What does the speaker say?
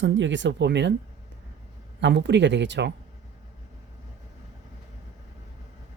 여기서 보면은 나무 뿌리가 되겠죠.